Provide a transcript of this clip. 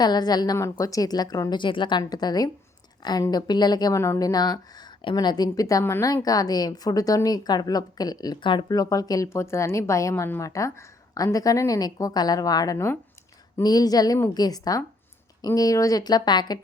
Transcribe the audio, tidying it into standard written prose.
Colour చల్లినాం అనుకో చేతులకు, రెండు చేతులకు అంటుతుంది. అండ్ పిల్లలకి ఏమైనా వండినా ఏమైనా తినిపిద్దామన్నా ఇంకా అది ఫుడ్తోని కడుపు లోపలికి వెళ్ళిపోతుందని భయం అనమాట. అందుకనే నేను ఎక్కువ కలర్ వాడను, నీళ్ళు చల్లి ముగ్గేస్తా. ఇంక ఈరోజు ఎట్లా ప్యాకెట్.